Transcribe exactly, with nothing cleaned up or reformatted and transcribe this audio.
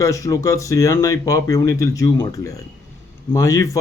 श्लोकात स्त्रियांनाही पाप योनीतील जीव म्हटले आहे. माही.